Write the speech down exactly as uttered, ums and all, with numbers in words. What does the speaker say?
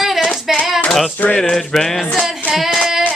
Edge band. A straight edge band. I said, hey.